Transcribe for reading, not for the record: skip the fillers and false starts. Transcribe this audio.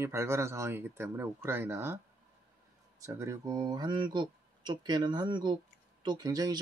발발한 상황이기 때문에 우크라이나. 자, 그리고 한국 좁게는 한국도 굉장히.